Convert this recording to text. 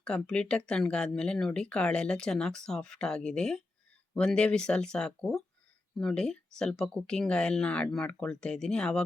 ಕಂಪ್ಲೀಟಾಗಿ ತಣ್ಣಗಾದ್ಮೇಲೆ ನೋಡಿ, ಕಾಳೆಲ್ಲ ಚೆನ್ನಾಗಿ ಸಾಫ್ಟ್ ಆಗಿದೆ. ಒಂದೇ ವಿಸಲ್ ಸಾಕು. ನೋಡಿ, ಸ್ವಲ್ಪ ಕುಕ್ಕಿಂಗ್ ಆಯಿಲ್ನ ಆ್ಯಡ್ ಮಾಡ್ಕೊಳ್ತಾ ಇದ್ದೀನಿ. ಆವಾಗ.